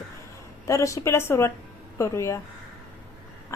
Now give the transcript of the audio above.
तर रेसिपीला सुरुवात करूया.